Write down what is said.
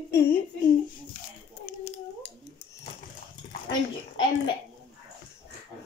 And.